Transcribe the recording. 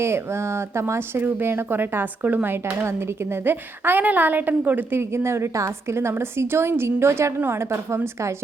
തമാശ രൂപേണ കുറേ ടാസ്കുകളുമായിട്ടാണ് വന്നിരിക്കുന്നത്. അങ്ങനെ ലാലേട്ടൻ കൊടുത്തിരിക്കുന്ന ഒരു ടാസ്കിൽ നമ്മുടെ സിജോയും ജിൻഡോ ചേട്ടനുമാണ് പെർഫോമൻസ് കാഴ്ച.